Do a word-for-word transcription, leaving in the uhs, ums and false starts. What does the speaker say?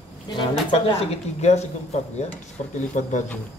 Nah, lipatnya segitiga, segi empat ya, seperti lipat baju.